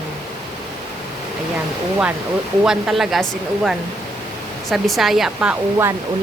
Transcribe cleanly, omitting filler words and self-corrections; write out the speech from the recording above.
Ayan, uwan. Uwan talaga, as in uwan. Sa Bisaya pa, uwan, ulan.